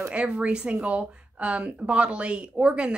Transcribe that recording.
Every single bodily organ.